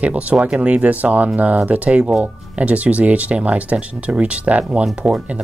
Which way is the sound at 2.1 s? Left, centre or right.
Centre.